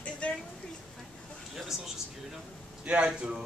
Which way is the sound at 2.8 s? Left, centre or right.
Right.